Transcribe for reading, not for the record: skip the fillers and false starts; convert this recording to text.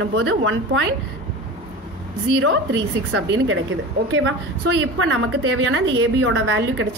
போது 1.036 அப்படின்னு கிடைக்குது. ஓகேவா? ஸோ இப்போ நமக்கு தேவையான இந்த ஏபியோட வேல்யூ கிடைச்சி.